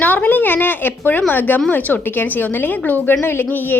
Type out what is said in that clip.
Normally ഞാൻ എപ്പോഴും gum വെച്ച് ഒട്ടിക്കുകയാണ് ചെയ്യുക. ഒന്നില്ലെങ്കിൽ ഗ്ലൂ ഗണ്ണോ ഇല്ലെങ്കിൽ ഈ